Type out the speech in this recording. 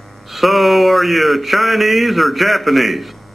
So, are you Chinese or Japanese?